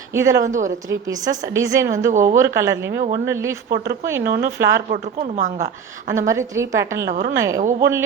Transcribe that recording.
இதில் வந்து ஒரு 3 பீசஸ். டிசைன் வந்து ஒவ்வொரு கலர்லேயுமே ஒன்று லீஃப் போட்டிருக்கும், இன்னொன்று ஃப்ளார் போட்டிருக்கும், ஒன்று மாங்காய், அந்த மாதிரி 3 பேட்டர்னில் வரும். நான் ஒவ்வொன்றுலையும்.